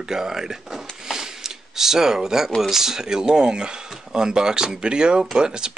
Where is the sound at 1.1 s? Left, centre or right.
Centre.